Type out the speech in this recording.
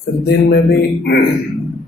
फिर दिन में भी।